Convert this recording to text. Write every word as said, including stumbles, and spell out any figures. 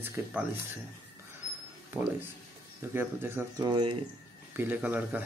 इसके पॉलिश है, पॉलिश जो कि आप देख सकते हो ये पीले कलर का।